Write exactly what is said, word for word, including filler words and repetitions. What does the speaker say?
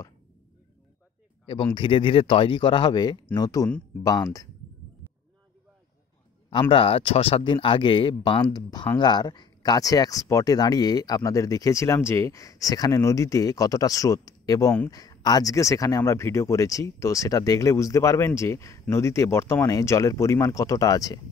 এবং ধীরে ধীরে তৈরি করা হবে নতুন বাঁধ। আমরা ছ সাত দিন আগে বাঁধ ভাঙার কাছে এক স্পটে দাঁড়িয়ে আপনাদের দেখিয়েছিলাম যে সেখানে নদীতে কতটা স্রোত, এবং আজকে সেখানে আমরা ভিডিও করেছি, তো সেটা দেখলে বুঝতে পারবেন যে নদীতে বর্তমানে জলের পরিমাণ কতটা আছে।